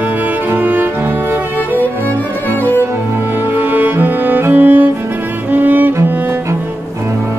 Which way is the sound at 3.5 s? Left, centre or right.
Right.